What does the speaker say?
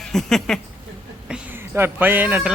તો ભાઈ એને.